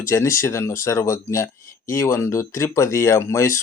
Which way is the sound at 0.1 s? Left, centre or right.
Left.